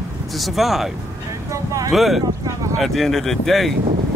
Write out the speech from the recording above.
To survive. But at the end of the day,